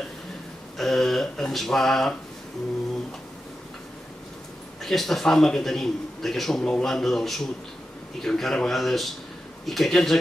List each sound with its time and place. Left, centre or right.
0.7 s a man's voice: centre
4.8 s a man's voice: centre